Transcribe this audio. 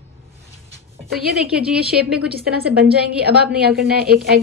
तो ये देखिए जी, ये शेप में कुछ इस तरह से बन जाएंगी। अब आपने क्या करना है, एक एग।